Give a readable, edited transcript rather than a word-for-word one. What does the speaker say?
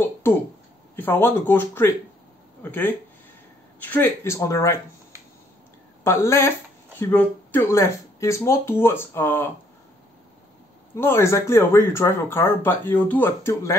Mode 2, if I want to go straight, okay, straight is on the right, but left, he will tilt left. It's more towards not exactly a way you drive your car, but it will do a tilt left.